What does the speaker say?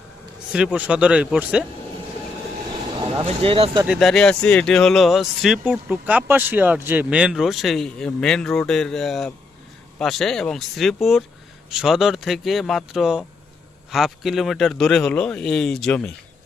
শ্রীপুর সদরেই পড়ছে। আর আমি যে রাস্তাটি দাঁড়িয়ে আছি এটি হলো শ্রীপুর টু কাপাসিয়ার যে মেন রোড, সেই মেন রোডের পাশে, এবং শ্রীপুর সদর থেকে মাত্র হাফ কিলোমিটার দূরে হলো এই জমি।